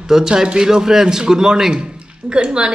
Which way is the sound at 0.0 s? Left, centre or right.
Centre.